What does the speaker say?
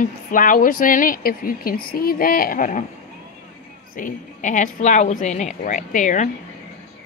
Flowers in it, if you can see that. Hold on. See, it has flowers in it right there.